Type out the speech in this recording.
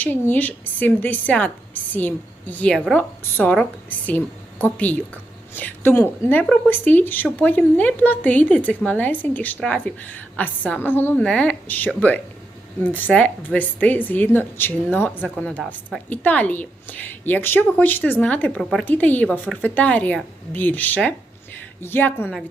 Ніж 77 євро 47 копійок. Тому не пропустіть, щоб потім не платити цих малесеньких штрафів. А саме головне, щоб все вести згідно чинного законодавства Італії. Якщо ви хочете знати про Partita IVA Forfettaria більше, як вона